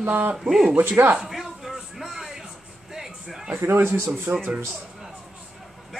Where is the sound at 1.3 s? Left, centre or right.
Centre.